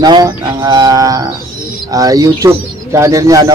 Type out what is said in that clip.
No, ng YouTube channel niya, no.